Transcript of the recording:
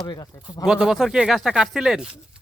গত বছর কি এই গাছটা কাটছিলেন?